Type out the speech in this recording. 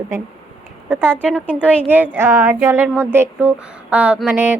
তো তার জন্য কিন্তু এই যে জলের মধ্যে একটু মানে।